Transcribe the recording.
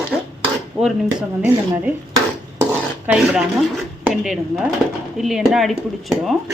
ஒரு நிமிஷம் வந்து இந்த மாதிரி கைவிடாமல் கிண்டிடுங்க. இல்லையெண்டா அடி பிடிச்சிடும்.